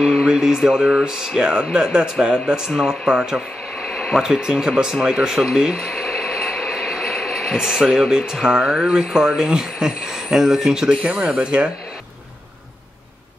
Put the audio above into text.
Release the others. Yeah, that's bad. That's not part of what we think a bus simulator should be. It's a little bit hard recording and looking to the camera, but yeah.